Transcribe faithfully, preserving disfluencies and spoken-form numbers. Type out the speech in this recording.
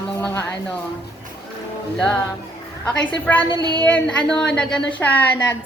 Mga ano. Wala. Okay, si Franilyn, ano, nag-ano siya, nag.